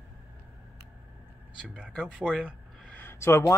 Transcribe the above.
Zoom back out for you. So I